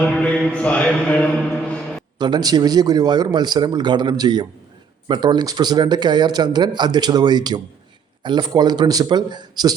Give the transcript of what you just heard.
എല്ലാവരുടെയും സഹായം വേണം. നടൻ ശിവജി ഗുരുവായൂർ മത്സരം ഉദ്ഘാടനം ചെയ്യും. മെട്രോലിങ്ക്സ് പ്രസിഡന്റ് കെ.ആർ. ചന്ദ്രൻ അധ്യക്ഷത വഹിക്കും. LF college principal sister.